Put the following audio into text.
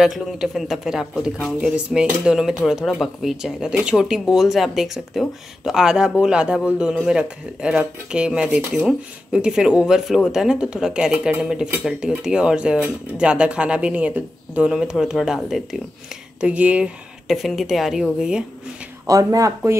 रख लूँगी टिफ़िन तब फिर आपको दिखाऊंगी। और इसमें इन दोनों में थोड़ा थोड़ा बकवीट जाएगा। तो ये छोटी बोल्स आप देख सकते हो, तो आधा बोल आधा बोल दोनों में रख रख के मैं देती हूँ, क्योंकि फिर ओवरफ्लो होता है ना, तो थोड़ा कैरी करने में डिफ़िकल्टी होती है और ज़्यादा खाना भी नहीं है, तो दोनों में थोड़ा थोड़ा डाल देती हूँ। तो ये टिफ़िन की तैयारी हो गई है। और मैं आपको ये